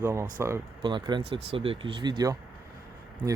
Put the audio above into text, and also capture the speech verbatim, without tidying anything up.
Wiadomo, ponakręcać sobie jakieś video. Nie.